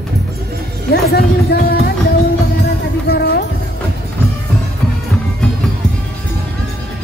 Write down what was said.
Ya, sambil jalan Daul Pangeran Adikoro.